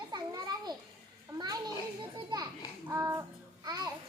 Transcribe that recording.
सांगणार आहे. My name is Rutuja. I.